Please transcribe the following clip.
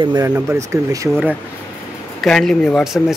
मेरा number screen पे show हो रहा है, काइंडली मुझे व्हाट्सएप में।